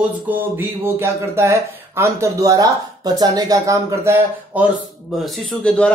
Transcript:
को भी वो क्या करता है, आंत्र द्वारा पचाने का काम करता है। और शिशु के द्वारा।